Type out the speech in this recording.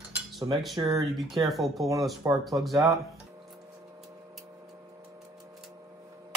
So make sure you be careful, pull one of those spark plugs out.